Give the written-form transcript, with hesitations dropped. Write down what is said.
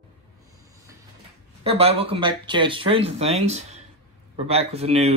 Everybody, welcome back to Chad's Trains and Things. We're back with a new